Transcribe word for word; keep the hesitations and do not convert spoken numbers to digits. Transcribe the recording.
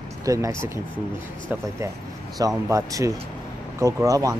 Good Mexican food, stuff like that. So I'm about to go grub on.